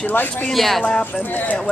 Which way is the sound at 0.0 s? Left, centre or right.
Left.